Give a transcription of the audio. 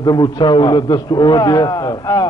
دەم و چاو و لە دەست و ئەوە بێ.